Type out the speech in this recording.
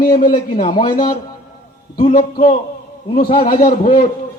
MLA কিনা, ময়নার 2,59,000 vote.